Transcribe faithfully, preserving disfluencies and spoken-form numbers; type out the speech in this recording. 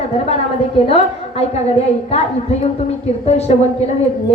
दरबारामध्ये केलं. ऐका गड्या ऐका, इथं येऊन तुम्ही कीर्तन श्रवण केलं हे.